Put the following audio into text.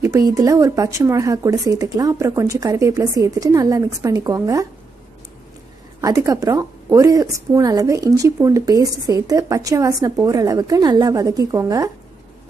இப்போ இதில் ஒரு பச்சை மிளகா கூட சேர்த்துக்கலாம். அப்புறம் கொஞ்சம் கருவேப்பிலை சேர்த்துட்டு நல்லா மிக்ஸ் பண்ணிக்கோங்க. அதுக்கப்புறம் ஒரு ஸ்பூன் அளவு இஞ்சி பூண்டு பேஸ்ட் சேர்த்து பச்சை வாசனை போகிற அளவுக்கு நல்லா வதக்கிக்கோங்க.